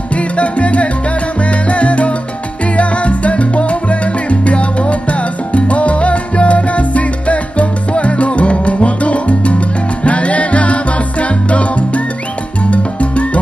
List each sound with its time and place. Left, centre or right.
0.1 s salsa music: left
2.7 s music: left
5.5 s salsa music: left
10.0 s music: left